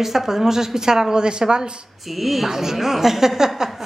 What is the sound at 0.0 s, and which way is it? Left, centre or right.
A woman's voice, centre.